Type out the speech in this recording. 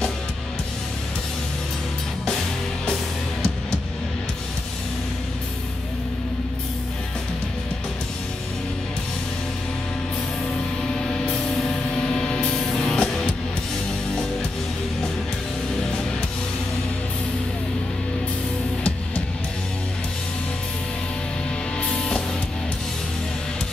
(no speech)